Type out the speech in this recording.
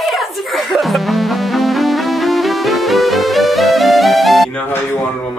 You know how you wanted one